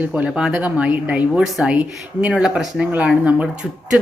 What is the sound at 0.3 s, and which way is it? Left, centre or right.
Speech, centre.